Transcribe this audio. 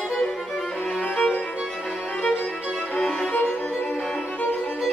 (no speech)